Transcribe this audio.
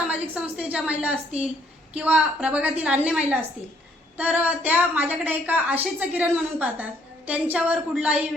सामाजिक संस्थेच्या महिला असतील किंवा प्रभागातील अन्य महिला असतील, तर त्या माझ्याकडे एका आशेचं किरण म्हणून पाहतात. त्यांच्यावर कुठलाही.